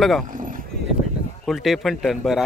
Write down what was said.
गाव कुलटे फलटण. बरं.